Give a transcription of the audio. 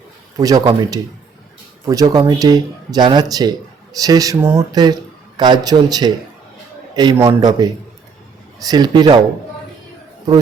পুজো committee. পুজো committee জানাচ্ছে, শেষ মুহূর্তের কাজ চলছে এই মণ্ডপে। শিল্পীরাও।